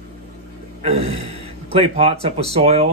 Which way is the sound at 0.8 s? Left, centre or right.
Centre.